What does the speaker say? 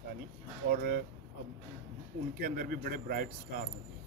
और अब उनके अंदर भी बड़े ब्राइट स्टार होंगे।